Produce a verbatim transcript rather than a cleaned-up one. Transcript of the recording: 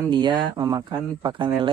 Dia memakan pakan lele.